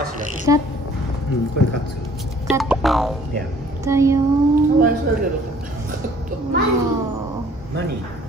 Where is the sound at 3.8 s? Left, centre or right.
Centre.